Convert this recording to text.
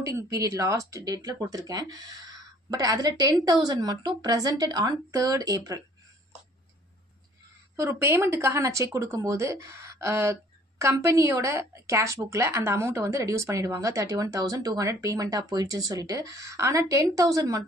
Period last டேட்டில் கொடுத்துருக்கேன். But அதில் 10,000 மட்டும் presented on 3 April. ஒரு பேமெண்ட்டுக்காக நான் செக் கொடுக்கும்போது கம்பெனியோட கேஷ் புக்கில் அந்த அமௌண்ட்டை வந்து ரெடியூஸ் பண்ணிடுவாங்க, 31,200 பேமெண்ட்டாக போயிடுச்சுன்னு சொல்லிட்டு. ஆனால் 10,000 மட்டும்.